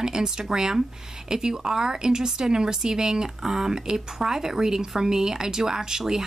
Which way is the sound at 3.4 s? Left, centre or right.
Centre.